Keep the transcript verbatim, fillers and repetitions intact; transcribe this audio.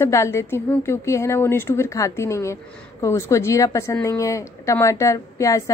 सब डाल देती हूँ, क्योंकि है ना वो निष्ठू फिर खाती नहीं है, तो उसको जीरा पसंद नहीं है, टमाटर प्याज।